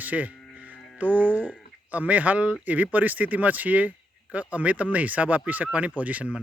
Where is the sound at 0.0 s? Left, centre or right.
Right.